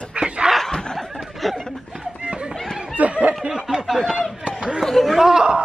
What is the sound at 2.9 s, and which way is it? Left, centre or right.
Snicker, right.